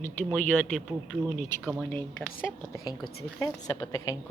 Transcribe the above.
Ну ти моя, ти пупюнечка маленька. Все потихеньку цвіте, все потихеньку.